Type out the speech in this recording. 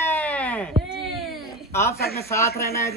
आप सबने साथ रहना है।